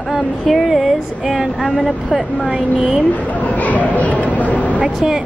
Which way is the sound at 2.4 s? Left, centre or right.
Centre.